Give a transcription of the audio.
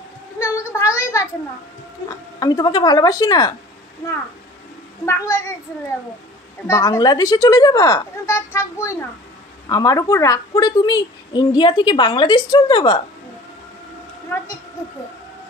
তুমি আমাকে ভালোই বাসো না। আমি তোমাকে ভালোবাসি না? না, বাংলাদেশ চলে যাবো। বাংলাদেশে চলে যাবা? এখন তো আর থাকবোই না। আমার উপর রাগ করে তুমি ইন্ডিয়া থেকে বাংলাদেশ চলে যাবা? মাটির থেকে।